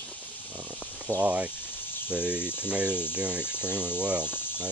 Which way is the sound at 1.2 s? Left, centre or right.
Right.